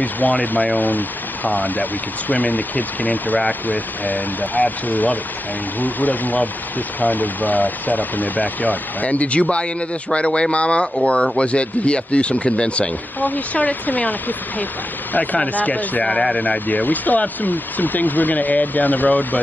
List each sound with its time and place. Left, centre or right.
0.0 s speech: left
13.2 s speech: left
16.0 s speech: centre
16.3 s speech: left